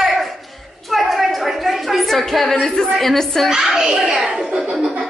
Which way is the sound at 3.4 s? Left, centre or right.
Centre.